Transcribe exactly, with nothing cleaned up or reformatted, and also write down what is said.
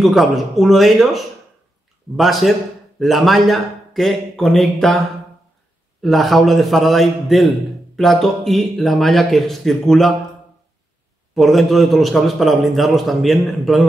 Cables. Uno de ellos va a ser la malla que conecta la jaula de Faraday del plato y la malla que circula por dentro de todos los cables para blindarlos también, en plan.